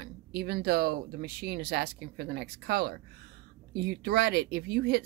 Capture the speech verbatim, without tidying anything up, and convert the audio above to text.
even though the machine is asking for the next color. You thread it. If you hit